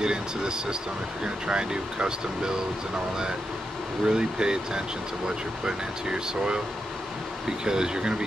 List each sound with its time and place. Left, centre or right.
0.0 s speech: centre
4.0 s speech: centre
7.6 s speech: centre